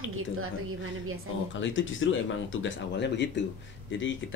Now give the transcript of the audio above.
Gitu atau gimana biasanya? Oh, kalau itu justru emang tugas awalnya begitu. Jadi kita